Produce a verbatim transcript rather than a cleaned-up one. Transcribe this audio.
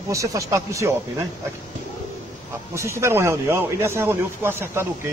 Você faz parte do C I O P, né? Aqui. Vocês tiveram uma reunião e nessa reunião ficou acertado o quê?